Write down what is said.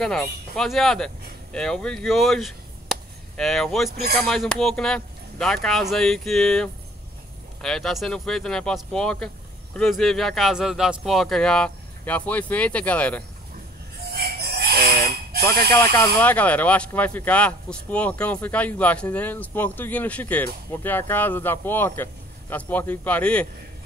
Canal. Rapaziada, o vídeo de hoje eu vou explicar mais um pouco, né, da casa aí que tá sendo feita, né, para as porcas. Inclusive a casa das porcas já foi feita, galera. Só que aquela casa lá, galera, eu acho que vai ficar, os porcão ficar aí embaixo, entendeu? Os porcos tudinho no chiqueiro. Porque a casa da porca, das porcas de parir,